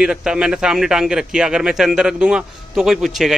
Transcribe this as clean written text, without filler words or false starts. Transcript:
रखता, मैंने सामने टांग के रखी है। अगर मैं इसे अंदर रख दूंगा तो कोई पूछेगा।